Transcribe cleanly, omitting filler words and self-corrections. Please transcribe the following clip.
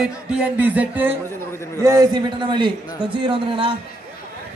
TNB set AAC Mittanamalli கொஞ்சம் சீக்கிரம் வந்துருங்கண்ணா.